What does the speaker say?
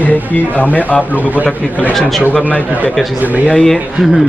है कि हमें आप लोगों को तक एक कलेक्शन शो करना है कि क्या क्या चीज़ें नहीं आई हैं।